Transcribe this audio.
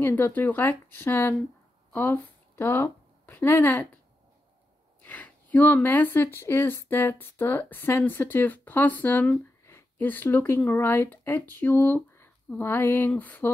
In the direction of the planet. Your message is that the sensitive possum is looking right at you, vying for